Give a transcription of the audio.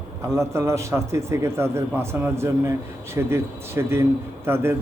আল্লাহ তাআলার শাস্তি থেকে তাদের বাঁচানোর জন্যে সেদিন তাদের।